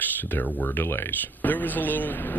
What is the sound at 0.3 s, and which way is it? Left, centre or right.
Speech, left.